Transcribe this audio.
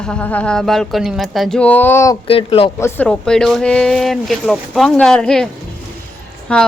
હા, બાલ્કનીમાં તા જો કેટલો કચરો પડ્યો હે ને કેટલો ભંગાર હે. હા.